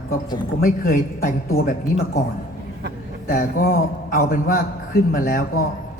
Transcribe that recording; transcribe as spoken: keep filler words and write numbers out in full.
ก็ผมก็ไม่เคยแต่งตัวแบบนี้มาก่อน แต่ก็เอาเป็นว่าขึ้นมาแล้วก็